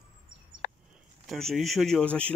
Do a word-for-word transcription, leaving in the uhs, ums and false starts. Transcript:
Także jeśli chodzi o zasilanie,